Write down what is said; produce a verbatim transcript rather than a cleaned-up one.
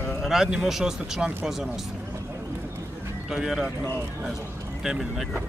Radnji možeš ostati član Cosa Nostra. To je vjerojatno, ne znam, temelj nekakvog.